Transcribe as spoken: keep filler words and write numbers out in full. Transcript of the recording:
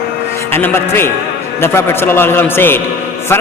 And number three, the Prophet ﷺ said,